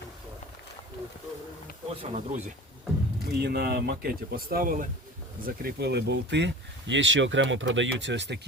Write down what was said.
Ось вона, друзі. Ми її на макеті поставили, закріпили болти. Є ще окремо продаються ось такі.